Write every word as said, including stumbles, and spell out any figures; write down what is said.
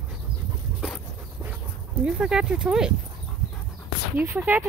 You forgot your toy. You forgot.